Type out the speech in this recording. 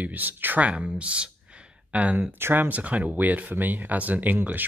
Use trams. And trams are kind of weird for me as an English.